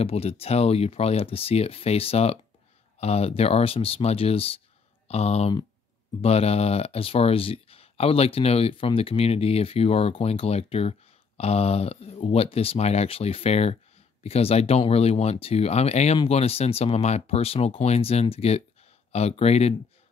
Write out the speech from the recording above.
Able to tell, you'd probably have to see it face up. There are some smudges, but as far as I would like to know from the community, if you are a coin collector, what this might actually fare, because I don't really want to. I am going to send some of my personal coins in to get graded.